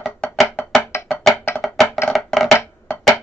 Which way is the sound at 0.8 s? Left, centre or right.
Left.